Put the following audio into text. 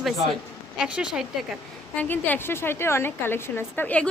বেশি 160 টাকা। এখন কিন্তু 160-এর অনেক কালেকশন আছে। তবে এগুলো।